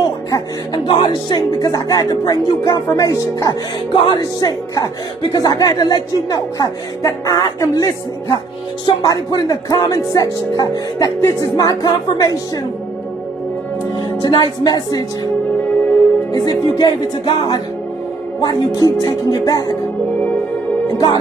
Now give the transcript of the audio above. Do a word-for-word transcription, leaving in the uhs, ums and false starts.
On. And God is saying, because I got to bring you confirmation. God is saying, because I got to let you know that I am listening. Somebody put in the comment section that this is my confirmation. Tonight's message is, if you gave it to God, why do you keep taking it back? And God